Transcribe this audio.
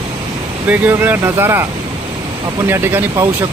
वेगवेगळा नजारा आपण या ठिकाणी पाहू शकतो.